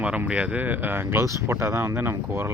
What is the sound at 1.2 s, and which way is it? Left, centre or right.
Speech, right.